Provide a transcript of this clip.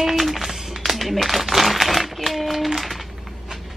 Eggs. Need to make up some bacon.